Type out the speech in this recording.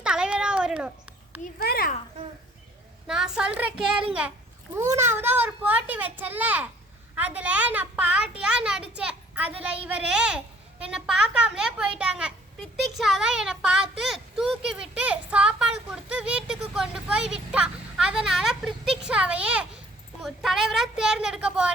தலைவராக வரணும். இவரா? நான் சொல்ற கேளுங்க. மூணாவதா ஒரு போட்டி வச்சல்ல, அதுல நான் பாட்டியா நடிச்சேன். அதுல இவரு என்னை பார்க்காமலே போயிட்டாங்க. பிரித்திக்ஷா தான் என்னை பார்த்து தூக்கி விட்டு சாப்பாடு கொடுத்து வீட்டுக்கு கொண்டு போய் விட்டா. அதனால பிரித்திக்ஷாவையே தலைவராக தேர்ந்தெடுக்க போறேன்.